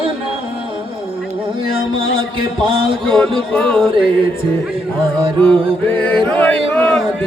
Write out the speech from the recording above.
আমাকে পাগল করেছে আরো বেরোয়।